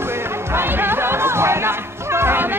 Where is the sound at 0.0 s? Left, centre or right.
Right.